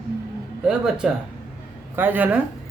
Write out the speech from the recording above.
ए बच्चा, काय झालं?